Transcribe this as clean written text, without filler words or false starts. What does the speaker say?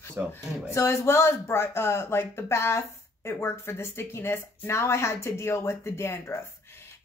So anyway. So as well as like the bath, it worked for the stickiness. Now I had to deal with the dandruff.